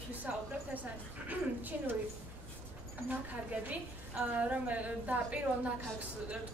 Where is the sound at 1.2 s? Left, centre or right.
Right.